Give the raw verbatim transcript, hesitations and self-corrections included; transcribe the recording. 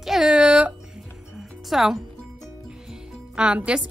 Cute. So, um, this